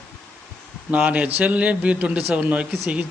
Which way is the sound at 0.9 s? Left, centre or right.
Right.